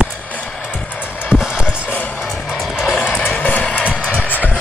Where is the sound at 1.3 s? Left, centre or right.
Centre.